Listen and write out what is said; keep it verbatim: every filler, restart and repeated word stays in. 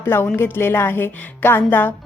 लावून घेतलेला आहे. कांदा.